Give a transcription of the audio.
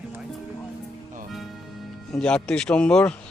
যে 38 নম্বর।